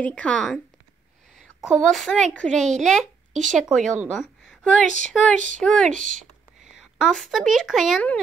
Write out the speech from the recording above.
Kaan. Kovası ve küreğiyle işe koyuldu. Hırş hırş hırş. Aslı bir kayanın